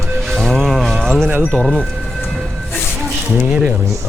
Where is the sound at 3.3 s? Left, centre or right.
Right.